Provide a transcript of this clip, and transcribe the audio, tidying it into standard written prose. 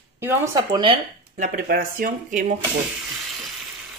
Y vamos a poner la preparación que hemos puesto.